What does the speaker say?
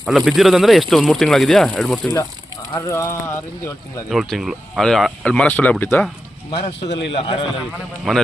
ಅಲ್ಲ, ಬಿದ್ದಿರೋದಂದ್ರೆ ಎಷ್ಟು? ಒಂದು 3 ತಿಂಗಳಾಗಿದೆಯಾ? 2-3 ತಿಂಗಳು? 6ರಿಂದ 7 ತಿಂಗಳಾಗಿದೆ. 7 ತಿಂಗಳು. ಅಲ್ಲಿ ಮಹಾರಾಷ್ಟ್ರಲ್ಲಿ ಆಗ್ಬಿಟ್ಟಿತ್ತಾ? ಮಹಾರಾಷ್ಟ್ರದಲ್ಲಿ ಇಲ್ಲ, ಆರಲ್ಲಿ. ಮನೆ.